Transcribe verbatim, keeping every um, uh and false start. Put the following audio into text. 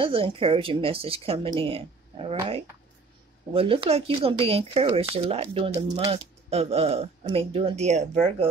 Another encouraging message coming in. All right. Well, look like you're gonna be encouraged a lot during the month of, uh, I mean, during the uh, Virgo.